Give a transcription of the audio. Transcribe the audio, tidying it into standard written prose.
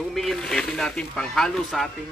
Inumin, pwede natin panghalo sa ating